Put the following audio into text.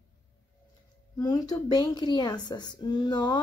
Muito bem, crianças. Nós